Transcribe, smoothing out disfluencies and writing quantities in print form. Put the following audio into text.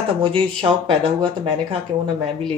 तो मुझे शौक़ पैदा हुआ, तो मैंने कहा क्यों ना मैं भी ले।